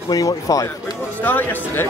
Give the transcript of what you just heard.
When you want 5? We won't start yesterday.